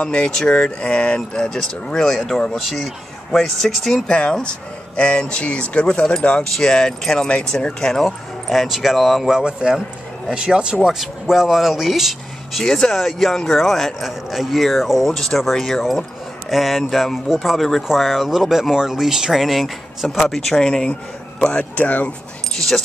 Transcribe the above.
Natured and just really adorable. She weighs 16 pounds and she's good with other dogs. She had kennel mates in her kennel and she got along well with them. And she also walks well on a leash. She is a young girl at a year old, just over a year old, and we'll probably require a little bit more leash training, some puppy training, but she's just